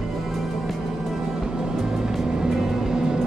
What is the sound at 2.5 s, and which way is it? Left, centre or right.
Vehicle, centre.